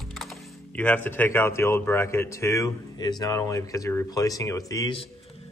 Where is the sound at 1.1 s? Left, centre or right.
Centre.